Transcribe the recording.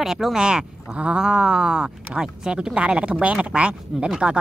Đẹp luôn nè. Rồi xe của chúng ta đây là cái thùng ben nè các bạn. Để mình coi coi.